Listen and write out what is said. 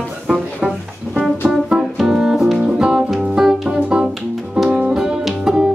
(no speech)